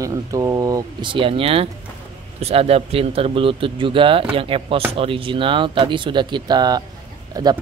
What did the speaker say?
Untuk isiannya. Terus ada printer Bluetooth juga yang EPOS original. Tadi sudah kita